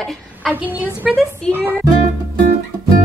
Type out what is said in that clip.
I can use for this year.